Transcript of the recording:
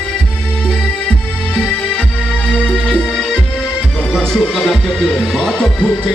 ความสุขกำลังจะเกิดขอจงภูมิใจ